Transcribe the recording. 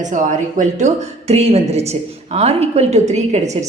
So r equal to 3 வந்துருச்சு. R equal to 3 கிடச்சிருச்சு.